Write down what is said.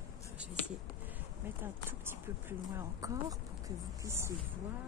Je vais essayer de mettre un tout petit peu plus loin encore pour que vous puissiez voir.